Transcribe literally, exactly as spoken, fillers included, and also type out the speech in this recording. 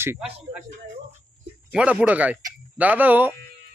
वडा पुढं काय दादा हो.